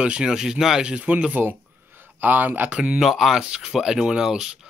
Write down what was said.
You know, she's nice, she's wonderful, and I could not ask for anyone else.